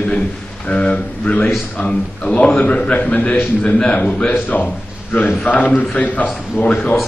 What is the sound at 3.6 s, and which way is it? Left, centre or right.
A man's voice, centre.